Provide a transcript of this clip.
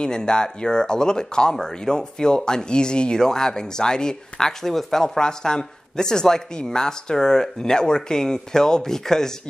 In that you're a little bit calmer. You don't feel uneasy. You don't have anxiety. Actually, with phenylpiracetam, this is like the master networking pill because